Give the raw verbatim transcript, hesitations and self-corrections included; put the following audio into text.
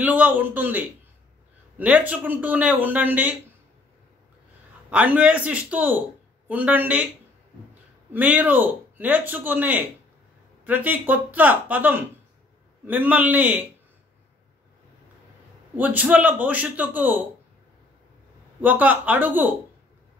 విలువ ఉంటుంది. నేర్చుకుంటూనే ఉండండి, అన్వేషిస్తూ ఉండండి. మీరు నేర్చుకునే ప్రతి కొత్త పదం మిమ్మల్ని ఉజ్వల భవిష్యత్తుకు ఒక అడుగు.